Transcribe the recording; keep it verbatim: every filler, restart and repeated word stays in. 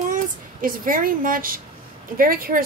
Wands is very much very charismatic.